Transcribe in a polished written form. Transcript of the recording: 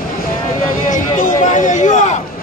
Itu banyak, yo.